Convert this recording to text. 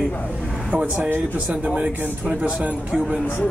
I would say 80% Dominican, 20% Cubans.